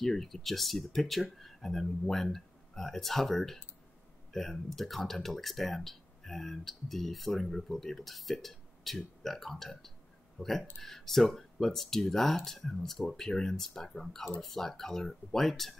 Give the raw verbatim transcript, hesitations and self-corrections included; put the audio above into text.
Here you could just see the picture, and then when uh, it's hovered, then the content will expand and the floating group will be able to fit to that content. Okay, so let's do that, and let's go appearance, background color, flat color, white.